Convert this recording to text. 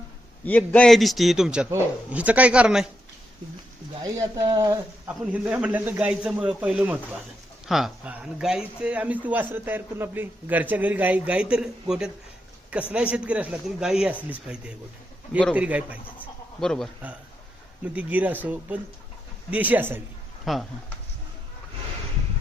एक गाय दिसते ही तुमच्यात. हो. हिचं काय कारण आहे? गाई आता आपण हिंदू आहे म्हटल्यानंतर गाईचं पहिलं महत्व आलं. हा, आणि गाईचे आम्ही ती वासरं तयार करून आपली घरच्या घरी गाई, गाई तर गोट्यात कसलाही शेतकरी असला तरी गाई ही असलीच पाहिजे गोट्यात. एक तरी गाय पाहिजेच. हा, मग ती गिर असो पण देशी असावी. हां हां.